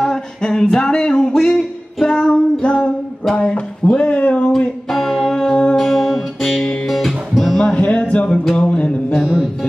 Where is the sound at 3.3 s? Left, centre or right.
Left.